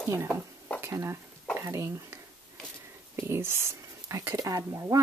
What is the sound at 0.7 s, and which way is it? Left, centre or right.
Stir, right.